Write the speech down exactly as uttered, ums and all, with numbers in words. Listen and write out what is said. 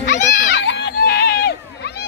Allez!